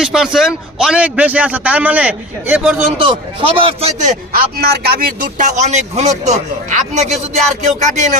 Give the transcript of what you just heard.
20% অনেক বেশি আছে। তার মানে এ পর্যন্ত সবার চাইতে আপনার গাভীর দুধটা অনেক ঘনত্ব। আপনাকে যদি আর কেউ কাটিয়ে না।